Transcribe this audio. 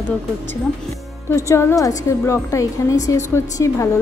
করছিলাম। তো চলো আজকের ব্লগটা এখানেই শেষ করছি। ভালো।